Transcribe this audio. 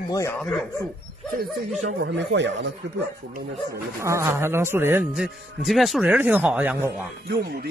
磨牙，它咬树。这些小狗还没换牙呢，就不咬树，扔在树林里。啊，扔树林，你这片树林挺好啊，养狗啊。 6亩地。